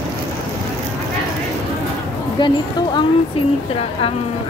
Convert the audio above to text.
Ganito ang sintra, ang